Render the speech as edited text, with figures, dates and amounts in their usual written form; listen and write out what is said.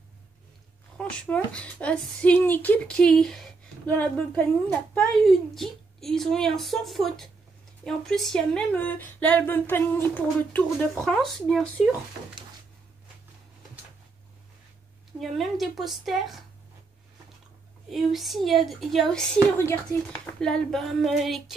Franchement, c'est une équipe qui, dans l'album Panini, n'a pas eu 10, ils ont eu un sans faute. Et en plus, il y a même l'album Panini pour le Tour de France, bien sûr. Il y a même des posters. Et aussi, il y a aussi, regardez, l'album, les